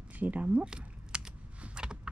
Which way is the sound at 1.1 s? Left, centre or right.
Right.